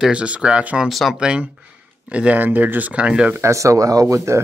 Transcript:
there's a scratch on something, then they're just kind of SOL with the